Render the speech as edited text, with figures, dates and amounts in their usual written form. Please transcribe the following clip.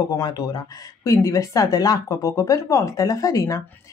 Poco matura. Quindi versate l'acqua poco per volta e la farina.